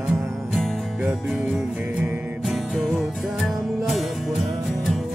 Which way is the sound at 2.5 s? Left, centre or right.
Centre.